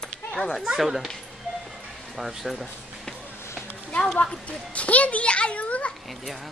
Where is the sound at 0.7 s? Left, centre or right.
Centre.